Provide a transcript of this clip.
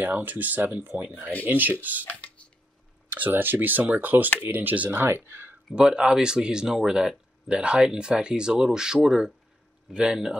Down to 7.9 inches. So that should be somewhere close to 8 inches in height. But obviously he's nowhere that height. In fact, he's a little shorter than